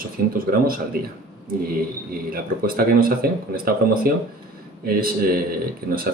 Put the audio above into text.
800 gramos al día. Y la propuesta que nos hacen con esta promoción es que nos